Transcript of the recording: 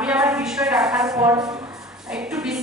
আমি আমার বিষয় রাখার পর একটু।